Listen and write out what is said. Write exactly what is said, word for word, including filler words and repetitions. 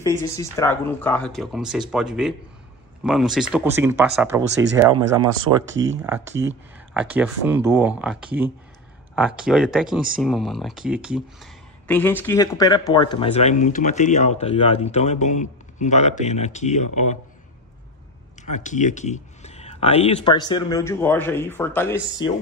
Fez esse estrago no carro aqui, ó, como vocês podem ver. Mano, não sei se tô conseguindo passar pra vocês real, mas amassou aqui, aqui, aqui afundou, ó, aqui, aqui, olha, até aqui em cima, mano, aqui, aqui. Tem gente que recupera a porta, mas vai muito material, tá ligado? Então é bom, não vale a pena. Aqui, ó, ó. Aqui, aqui. Aí os parceiros meus de loja aí fortaleceu.